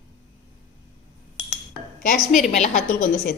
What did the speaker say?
காஷ்மீரி மிளகாத்தூள் கொஞ்சம்.